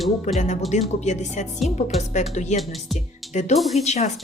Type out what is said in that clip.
Маріуполя на будинку 57 по проспекту Єдності, де довгий час